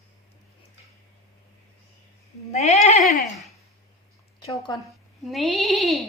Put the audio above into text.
แน่ โชว์ก่อน นี่